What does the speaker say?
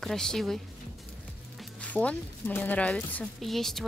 Красивый фон, мне нравится. Есть.